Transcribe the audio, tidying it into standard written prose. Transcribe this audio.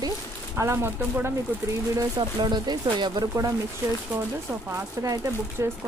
అలా మొత్తం కూడా మీకు 3 వీడియోస్ అప్లోడ్ అవుతాయి. సో ఎవరు కూడా మిస్ చేసుకోవద్దు. సో ఫాస్ట్గా అయితే బుక్ చేసుకో.